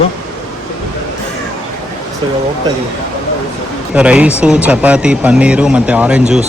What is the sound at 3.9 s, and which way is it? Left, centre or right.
A man's voice, centre.